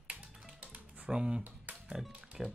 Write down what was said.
From